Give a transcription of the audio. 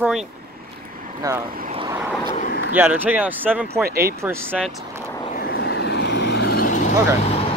Point, no. Yeah, they're taking out 7.8%. Okay.